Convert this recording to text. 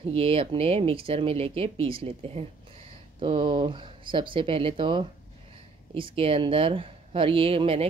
ये अपने मिक्सचर में लेके पीस लेते हैं। तो सबसे पहले तो इसके अंदर, और ये मैंने